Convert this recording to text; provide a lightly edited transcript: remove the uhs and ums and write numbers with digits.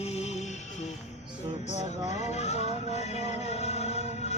సుఖదా వరదా.